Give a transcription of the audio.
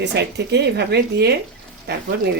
Side থেকে এভাবে দিয়ে তারপর নেড়ে।